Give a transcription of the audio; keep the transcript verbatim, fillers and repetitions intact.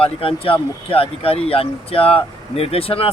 पालिकांच्या मुख्य अधिकारी यांच्या निर्देशना.